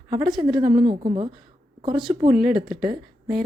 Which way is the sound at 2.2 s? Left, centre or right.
Centre.